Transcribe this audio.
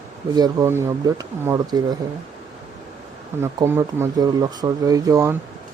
બજાર ભાવની અપડેટ મળતી રહે. અને કોમેન્ટમાં જરૂર લખશો જય જવાન.